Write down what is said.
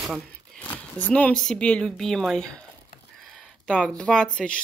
Зном себе любимой. Так, 20.